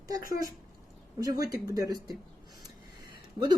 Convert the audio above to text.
Так що ж, животик буде рости. Буду.